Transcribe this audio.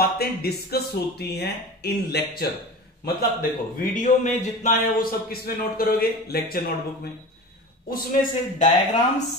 बातें डिस्कस होती हैं इन लेक्चर, मतलब देखो वीडियो में जितना है वो सब किसमें नोट करोगे, लेक्चर नोटबुक में। उसमें से डायग्राम्स।